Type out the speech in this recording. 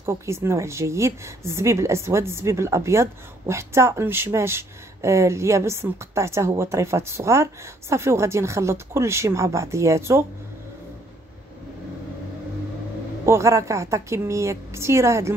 كوكيز النوع الجيد، الزبيب الأسود، الزبيب الأبيض، وحتى المشماش اليابس مقطع حتى هو طريفات صغار. صافي وغادي نخلط كل شيء مع بعضياته. وغراكه عطى كمية كثيرة هاد.